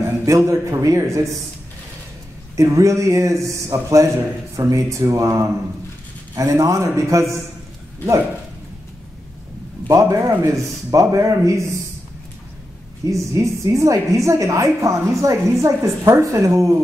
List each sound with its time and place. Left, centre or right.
0.4 s a woman's voice: right
2.5 s a woman's voice: right
9.8 s a man's voice: right
13.0 s a woman's voice: right